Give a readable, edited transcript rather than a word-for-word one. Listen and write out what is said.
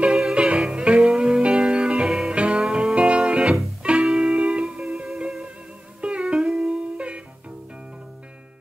(no speech)